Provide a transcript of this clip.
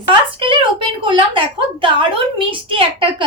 First colour open করলাম, দেখো দারুণ মিষ্টি একটা।